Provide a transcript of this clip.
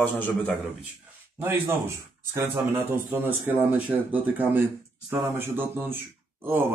Ważne, żeby tak robić. No i znowuż skręcamy na tą stronę, schylamy się, dotykamy, staramy się dotknąć. O,